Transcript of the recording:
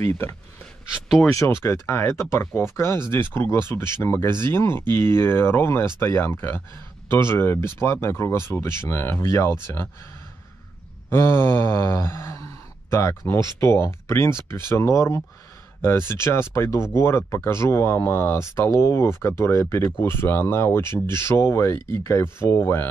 Твиттер. Что еще вам сказать? А, это парковка. Здесь круглосуточный магазин и ровная стоянка. Тоже бесплатная, круглосуточная в Ялте. Так, ну что, в принципе, все норм. Сейчас пойду в город, покажу вам столовую, в которой я перекусываю. Она очень дешевая и кайфовая.